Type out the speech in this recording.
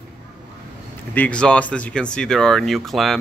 The exhaust, as you can see, there are new clamps.